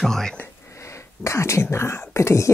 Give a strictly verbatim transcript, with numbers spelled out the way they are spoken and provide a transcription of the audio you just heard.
Catching that bit of